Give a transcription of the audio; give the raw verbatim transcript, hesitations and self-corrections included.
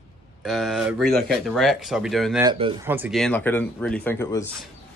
Uh, relocate the rack, so I'll be doing that. But once again, like I didn't really think it was